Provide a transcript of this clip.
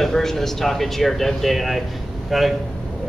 A version of this talk at GR Dev Day, and I got a